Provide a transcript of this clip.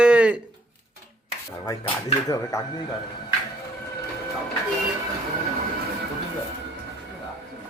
আর ভাই কাজে যেতে হবে, কাজ নেই কাজে।